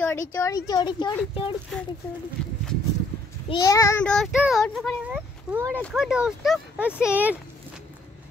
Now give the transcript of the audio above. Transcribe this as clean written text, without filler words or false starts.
चोरी चोरी चोरी चोरी चोरी चोरी चोरी। ये हम दोस्तों रोड पे खड़े हुए हैं। वो देखो दोस्तों शेर।